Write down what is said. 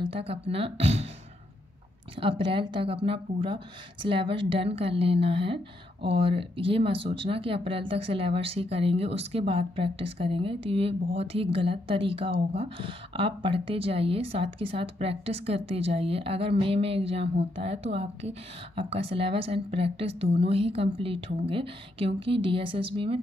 तक अपना पूरा सिलेबस डन कर लेना है। और ये मत सोचना कि अप्रैल तक सिलेबस ही करेंगे, उसके बाद प्रैक्टिस करेंगे, तो ये बहुत ही गलत तरीका होगा। आप पढ़ते जाइए, साथ के साथ प्रैक्टिस करते जाइए। अगर मई में एग्ज़ाम होता है तो आपका syllabus and practice दोनों ही कंप्लीट होंगे, क्योंकि DSSB में।